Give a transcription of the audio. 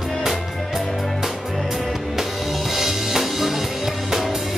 (no speech)